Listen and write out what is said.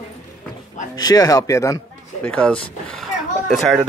She'll help you then, because it's hard to